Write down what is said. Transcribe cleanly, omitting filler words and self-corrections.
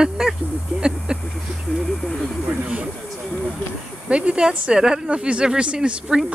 Maybe that's it. I don't know if he's ever seen a sprinkler.